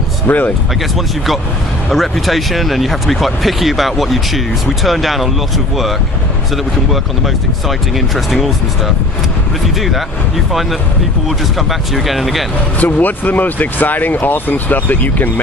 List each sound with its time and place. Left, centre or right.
0.3 s speech: left
0.9 s speech: centre
8.3 s speech: centre
11.9 s speech: centre
12.8 s speech: left